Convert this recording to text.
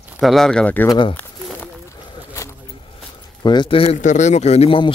Está larga la quebrada. Pues este es el terreno que venimos a mostrar.